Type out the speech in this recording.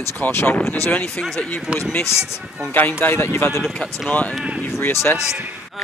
Carshalton. Is there any things that you boys missed on game day that you've had a look at tonight and you've reassessed?